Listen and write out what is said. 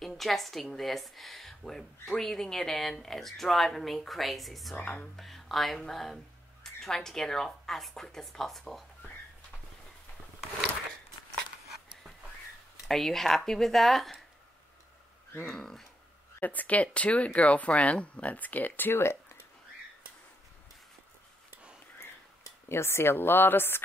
Ingesting this, we're breathing it in, it's driving me crazy. So I'm trying to get it off as quick as possible. Are you happy with that? Let's get to it, girlfriend. Let's get to it. You'll see a lot of